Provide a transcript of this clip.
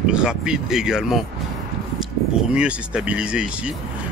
Rapide également pour mieux se stabiliser ici.